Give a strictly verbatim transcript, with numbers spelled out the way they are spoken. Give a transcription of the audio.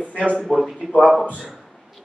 Ευθέως την πολιτική του άποψη.